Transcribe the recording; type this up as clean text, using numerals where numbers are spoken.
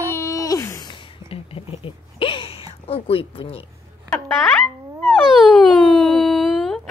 어구 이쁘니. 아빠?